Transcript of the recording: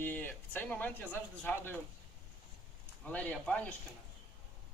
І в цей момент я завжди згадую Валерія Панюшкіна.